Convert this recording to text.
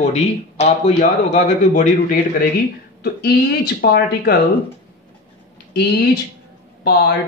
body, आपको याद होगा अगर कोई बॉडी रोटेट करेगी तो ईच पार्टिकल